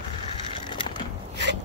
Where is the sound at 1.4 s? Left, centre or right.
Right.